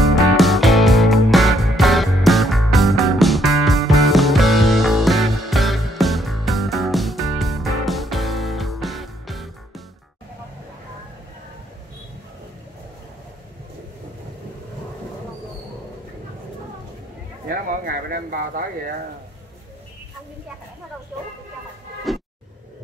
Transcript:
Nhớ mỗi ngày bên em bao tới vậy á. Không kiểm tra thẻ nó đâu chú, kiểm tra mình.